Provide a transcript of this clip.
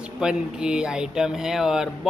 बचपन की आइटम है और।